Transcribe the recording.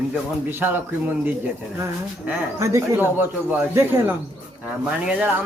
যখন বিশালাক্ষী মন্দির যেতেন। হ্যাঁ, হ্যাঁ, দেখে এলাম। 9 বছর বয়স। দেখে এলাম। হ্যাঁ, মানিকাজার।